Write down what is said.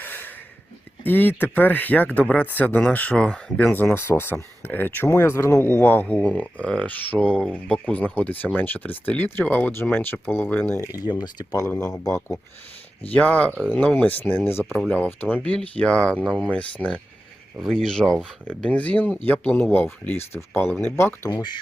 І тепер як добратися до нашого бензонасоса? Чому я звернув увагу, що в баку знаходиться менше 30 літрів, а отже, менше половини ємності паливного баку? Я навмисне не заправляв автомобіль, я навмисне виїжджав бензин, я планував лізти в паливний бак, тому що.